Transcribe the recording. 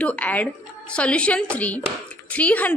To add solution 3, 300.